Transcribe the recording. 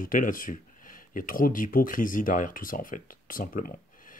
Là-dessus. Il y a trop d'hypocrisie derrière tout ça, en fait, tout simplement.